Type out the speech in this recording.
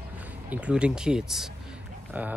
including kids.